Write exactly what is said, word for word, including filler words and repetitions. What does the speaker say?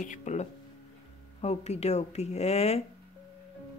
Spelen. Hopiedopie, hè?